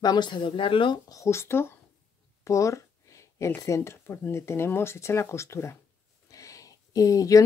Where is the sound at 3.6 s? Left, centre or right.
Left.